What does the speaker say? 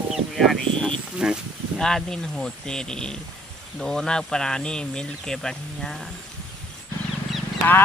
हो गया रे, क्या दिन होते रे, दोनों प्राणी मिल के बढ़िया।